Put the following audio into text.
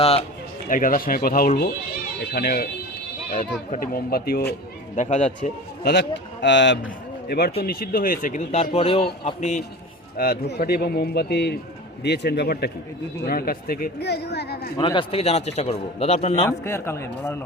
এক দাদার সঙ্গে কথা বলবো। এখানে ধূপকাঠি মোমবাতিও দেখা যাচ্ছে। দাদা, এবার তো নিষিদ্ধ হয়েছে, কিন্তু তারপরেও আপনি ধূপকাঠি এবং মোমবাতি দিয়েছেন, ব্যাপারটা কি? ওনার কাছ থেকে জানার চেষ্টা করব। দাদা, আপনার নাম?